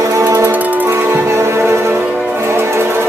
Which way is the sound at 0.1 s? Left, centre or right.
Right.